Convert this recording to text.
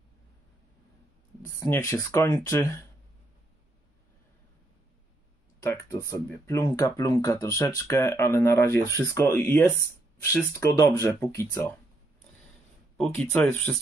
Niech się skończy. Tak to sobie plumka, plumka troszeczkę, ale na razie jest wszystko dobrze póki co. Póki co jest wszystko.